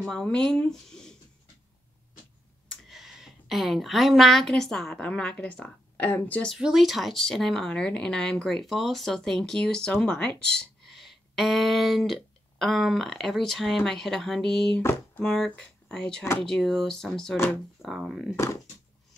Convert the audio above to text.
Overwhelming. And I'm not going to stop. I'm not going to stop. I'm just really touched and I'm honored and I'm grateful. So thank you so much. And every time I hit a hundy mark, I try to do some sort of